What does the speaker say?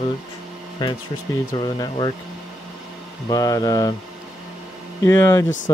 Transfer speeds over the network. But yeah, I just